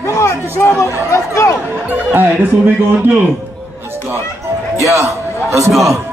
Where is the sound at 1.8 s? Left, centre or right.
Right.